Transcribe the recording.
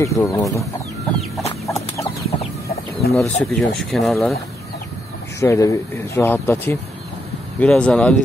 Çekil oğlum oradan. Bunları sökeceğim, şu kenarları. Şurayı da bir rahatlatayım. Birazdan Ali.